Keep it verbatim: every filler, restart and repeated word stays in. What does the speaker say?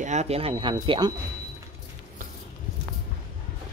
Sẽ tiến hành hàn kẽm.